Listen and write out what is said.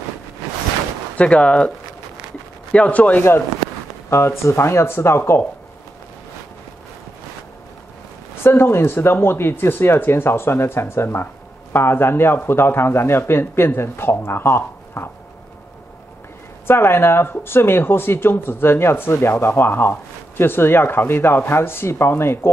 这个要做一个脂肪要吃到够。生酮饮食的目的就是要减少酸的产生嘛，把燃料葡萄糖燃料变成酮啊哈。好，再来呢，睡眠呼吸中止症要治疗的话哈，就是要考虑到它细胞内过。